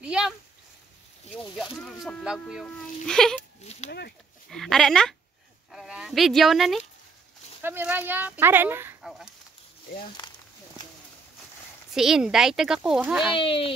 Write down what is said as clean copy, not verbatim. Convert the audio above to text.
Liam! Yung, yan sa vlog ko yun. Ara na? Ara na. Video na ni. Kamera ya. Ara na. Aw, ah. Yeah. Si Inday tagakuha ah. Yay!